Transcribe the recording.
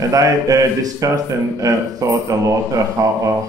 And I discussed and thought a lot how